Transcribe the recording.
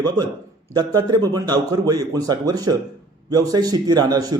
बाबत दत्तात्रय बबन डावकर, वय 59 वर्ष, व्यवसाय शेती, राहणार.